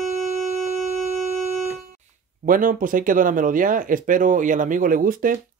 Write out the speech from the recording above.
Bueno, pues ahí quedó la melodía, espero y al amigo le guste.